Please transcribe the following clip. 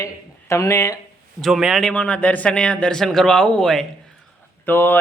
તમને જો મેલડીમાના દર્શન કરવા આવવું હોય તો.